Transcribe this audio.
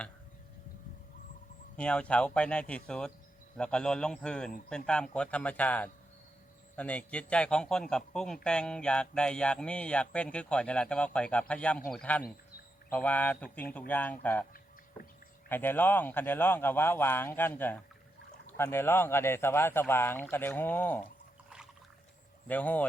เหี่ยวเฉาไปในที่สุด แล้วก็หล่นลงพื้นเป็นตามกฎธรรมชาติ ตอนนี้จิตใจของคนก็ปรุงแต่งอยากได้อยากมีอยากเป็นคือข่อยนี่แหละ แต่ว่าข่อยก็พยายามฮู้ทัน เพราะว่าทุกสิ่งทุกอย่างก็ให้ได้ลอง คันได้ลองก็ว้าหวางกันจ้ะ คันได้ลองก็ได้สว่างสว่าง ก็ได้ฮู้ ได้ฮู้